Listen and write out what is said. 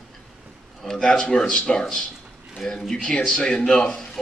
That's where it starts. And you can't say enough.